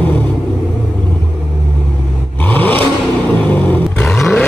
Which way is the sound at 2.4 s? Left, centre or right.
Left.